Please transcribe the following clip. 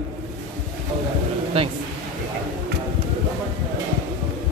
Thanks.